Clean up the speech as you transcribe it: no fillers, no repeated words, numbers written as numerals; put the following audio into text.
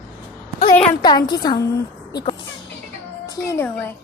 โอเคทำตอนที่สองดีกว่า ที่หนึ่งเลย